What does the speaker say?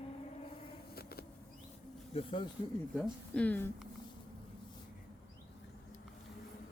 The first to eat, huh? อืม.